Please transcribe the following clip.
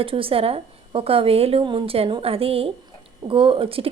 చూసారా, ఒక వేలు ముంచాను, అది.